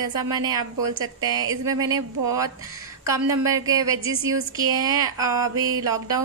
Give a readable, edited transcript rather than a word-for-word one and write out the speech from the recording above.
सामान है आप बोल सकते हैं। इसमें मैंने बहुत कम नंबर के वेजेस यूज़ किए हैं। अभी लॉकडाउन।